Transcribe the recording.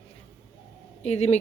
ఇది.